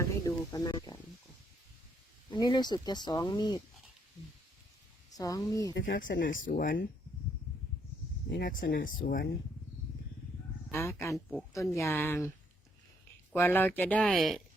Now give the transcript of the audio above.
ให้ดูประมาณกัน อันนี้รู้สึกจะ2 มีด2 มีดในลักษณะสวน ในลักษณะสวน การปลูกต้นยาง กว่าเราจะได้